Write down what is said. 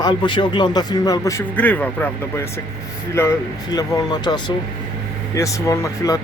Albo się ogląda filmy, albo się wgrywa, prawda? Bo jest chwila wolna czasu. Jest wolna chwila.